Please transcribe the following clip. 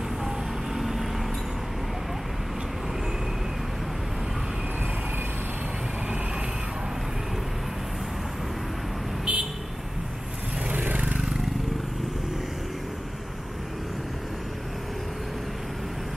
(no speech)